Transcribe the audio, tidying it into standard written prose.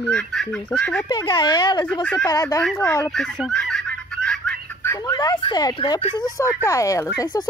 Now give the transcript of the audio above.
Meu Deus, acho que eu vou pegar elas e vou separar da Angola, pessoal. Porque não dá certo, né? Eu preciso soltar elas. Aí se eu